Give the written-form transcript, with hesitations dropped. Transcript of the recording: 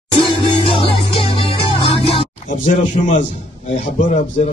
Абзиара шәымаз, аиҳабыра, абзиара.